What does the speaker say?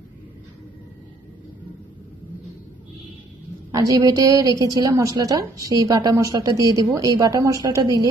আর যে বেটে রেখেছিলাম মশলাটা, সেই বাটা মশলাটা দিয়ে দেব। এই বাটা মশলাটা দিলে